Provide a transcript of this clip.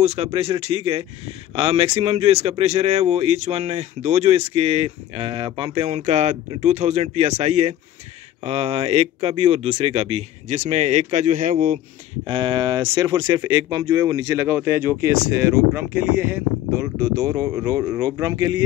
उसका प्रेशर ठीक है। मैक्सिमम जो इसका प्रेशर है वो ईच वन, दो जो इसके पंप हैं उनका 2000 PSI है, एक का भी और दूसरे का भी, जिसमें एक का जो है वो सिर्फ़ और सिर्फ एक पंप जो है वो नीचे लगा होता है जो कि इस रोप ड्रम के लिए है, दो रोप ड्रम के लिए।